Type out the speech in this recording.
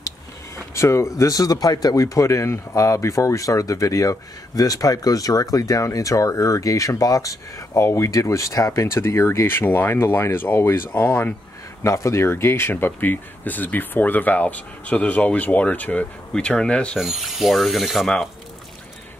So this is the pipe that we put in before we started the video. This pipe goes directly down into our irrigation box. All we did was tap into the irrigation line. The line is always on, not for the irrigation, but this is before the valves, so there's always water to it. We turn this and water is going to come out.